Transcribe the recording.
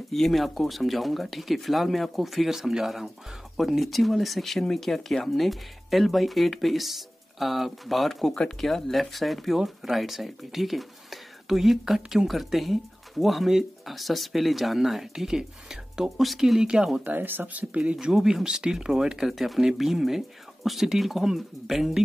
ये मैं आपको समझाऊंगा, ठीक है। फिलहाल मैं आपको फिगर समझा रहा हूँ। और नीचे वाले सेक्शन में क्या किया हमने, L/8 पे इस बार को कट किया, लेफ्ट साइड भी और राइट साइड भी, ठीक है। तो ये कट क्यों करते हैं वो हमें सबसे पहले जानना है, ठीक है। तो उसके लिए क्या होता है, सबसे पहले जो भी हम स्टील प्रोवाइड करते हैं अपने बीम में, उस स्टील को हम बेंडिंग।